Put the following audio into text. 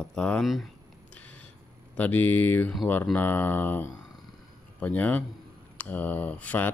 Tadi warna apanya, fat.